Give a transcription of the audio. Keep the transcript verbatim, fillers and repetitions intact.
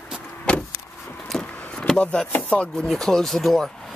Love that thud when you close the door.